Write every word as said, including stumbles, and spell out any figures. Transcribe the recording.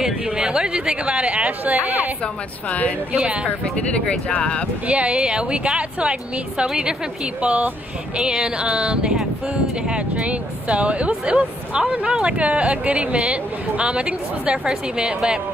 Good event. What did you think about it, Ashley? I had so much fun. It yeah. was perfect. They did a great job. Yeah, yeah, yeah. We got to like meet so many different people, and um, they had food, they had drinks. So it was it was all in all like a, a good event. Um, I think this was their first event, but.